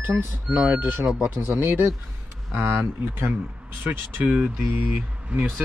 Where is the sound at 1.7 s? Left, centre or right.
Right.